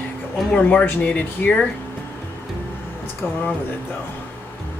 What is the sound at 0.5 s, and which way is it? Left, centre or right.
Speech, left.